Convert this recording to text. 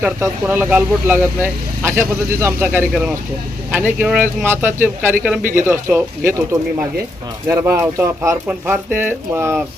करतात, कोणाला गालबोट लागत नाही, अशा पद्धतीचा आमचा कार्यक्रम असतो. अनेक वेळेस माताचे कार्यक्रम बी घेत होतो मी मागे. गरबा होता फार, पण फार ते.